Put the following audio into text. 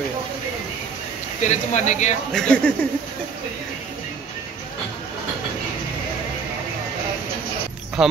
तेरे जमाने के हैं। हम।